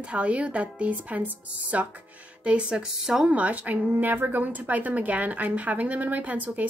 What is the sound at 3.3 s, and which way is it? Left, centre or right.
Speech, right.